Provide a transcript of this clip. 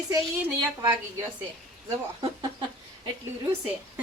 છે ઈ ને 1 વાગી ગયો છે. જુઓ, એટલું રહ્યું છે.